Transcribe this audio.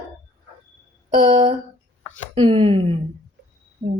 E, N.